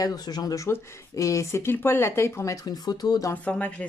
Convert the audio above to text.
ou ce genre de choses. Et c'est pile poil la taille pour mettre une photo dans le format que je les